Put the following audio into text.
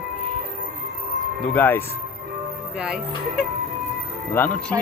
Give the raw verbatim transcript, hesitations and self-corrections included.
Do gás. Do gás. Lá não tinha.